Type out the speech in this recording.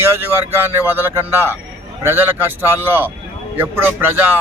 నియోజకవర్గాన్ని వదలకుండా ప్రజల కష్టాల్లో ఎప్పుడూ ప్రజా